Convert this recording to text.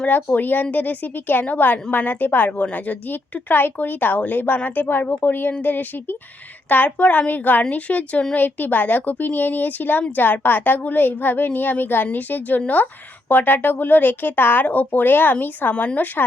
আমরা কোরিয়ানদের রেসিপি কেন বানাতে পারবো না? যদি একটু ট্রাই করি তাহলেই বানাতে পারবো কোরিয়ানদের রেসিপি। তারপর আমি গার্নিশের জন্য একটি বাঁধাকপি নিয়ে নিয়েছিলাম, যার পাতাগুলো এইভাবে নিয়ে আমি গার্নিশের জন্য পটাটোগুলো রেখে তার ওপরে আমি সামান্য।